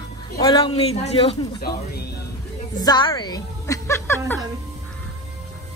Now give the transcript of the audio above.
Walang medium. Sorry. Sorry.